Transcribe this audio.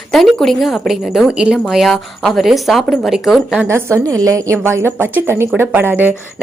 தண்ணி குடிங்க அப்படின்னதும், இல்ல மாயா, அவரு சாப்பிடும் வரைக்கும் நான் தான் சொன்னேன்ல, என் வாயில பச்சை தண்ணி கூட படாது.